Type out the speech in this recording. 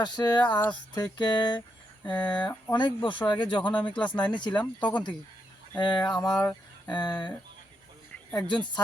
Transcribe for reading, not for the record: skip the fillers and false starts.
আসে আজ থেকে অনেক বছর আগে, যখন আমি ক্লাস 9-এ ছিলাম তখন থেকে আমার একজন।